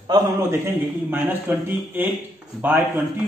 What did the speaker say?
अब हम लोग देखेंगे कि -28 बाय 20।